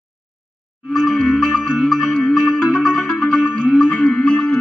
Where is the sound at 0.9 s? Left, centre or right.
Centre.